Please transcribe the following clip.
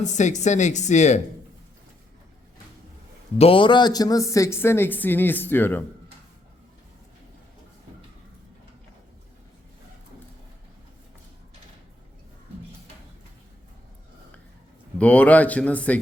80 eksiği. Doğru açının 80 eksiğini istiyorum. Doğru açının